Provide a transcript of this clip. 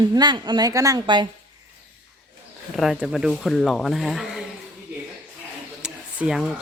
นั่งเอาไหนก็นั่งไป เราจะมาดูคนหล่อนะคะ เสียง